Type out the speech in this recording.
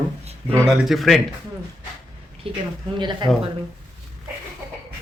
मृणालीची friend. ठीक आहे, मग होऊन गेला फॅन फॉलोइंग.